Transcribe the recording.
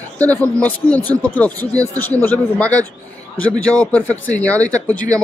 Telefon w maskującym pokrowcu, więc też nie możemy wymagać, żeby działał perfekcyjnie, ale i tak podziwiam